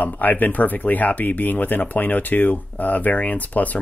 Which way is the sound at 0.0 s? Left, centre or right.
Left.